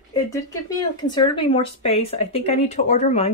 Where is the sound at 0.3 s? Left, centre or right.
Centre.